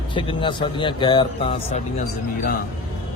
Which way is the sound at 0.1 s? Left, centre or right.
Centre.